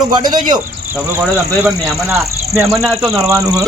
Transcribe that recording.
ગોડો તો જો. તમે ગોડો જમતો પણ મહેમાન ના તો નડવાનું.